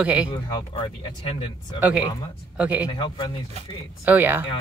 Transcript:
People who help are the attendants of the lamas. And they help run these retreats. Oh, yeah.